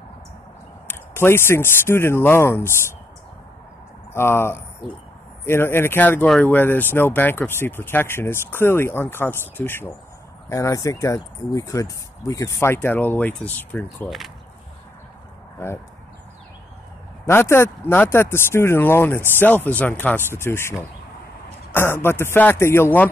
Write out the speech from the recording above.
Placing student loans in a category where there's no bankruptcy protection is clearly unconstitutional. And I think that we could fight that all the way to the Supreme Court. Right? Not that the student loan itself is unconstitutional, but the fact that you're lumping